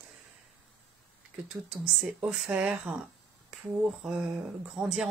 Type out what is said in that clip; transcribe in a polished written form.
Que tout on s'est offert pour grandir.